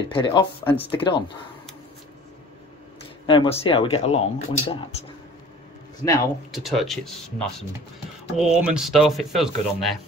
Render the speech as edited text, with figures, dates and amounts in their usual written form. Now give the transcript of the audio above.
Peel it off and stick it on. And we'll see how we get along with that. Now, to touch, it's nice and warm and stuff. It feels good on there.